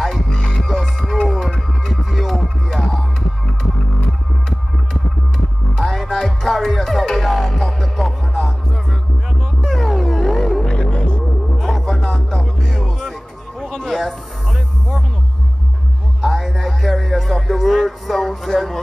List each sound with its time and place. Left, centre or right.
0.0 s music: centre
5.9 s music: centre
9.7 s music: centre
11.5 s music: centre
11.8 s music: centre
16.2 s music: centre